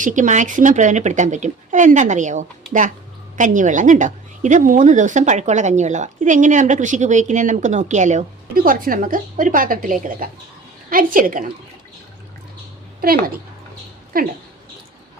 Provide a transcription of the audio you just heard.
കൃഷിക്ക് മാക്സിമം പ്രയോജനപ്പെടുത്താൻ പറ്റും. അതെന്താണെന്നറിയാവോ? ദാ കഞ്ഞിവെള്ളം കണ്ടോ? ഇത് 3 ദിവസം പഴക്കമുള്ള കഞ്ഞിവെള്ളമാണ്. ഇതെങ്ങനെ നമ്മുടെ കൃഷിക്ക് ഉപയോഗിക്കുന്നതെന്ന് നമുക്ക് നോക്കിയാലോ? ഇത് കുറച്ച് നമുക്ക് ഒരു പാത്രത്തിലേക്ക് എടുക്കാം. അരിച്ചെടുക്കണം. ഇത്രയും മതി. കണ്ടോ?